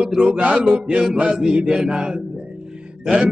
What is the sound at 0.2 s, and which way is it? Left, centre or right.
Music, right.